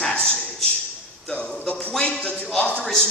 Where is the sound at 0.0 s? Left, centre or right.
Centre.